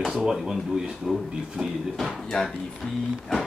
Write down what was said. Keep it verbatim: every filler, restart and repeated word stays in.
So what you want to do is to deflea, is it? Yeah, the flea. Uh,